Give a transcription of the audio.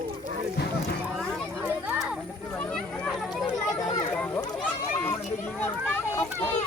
നമ്മൾ എന്ത് ചെയ്യുന്നു?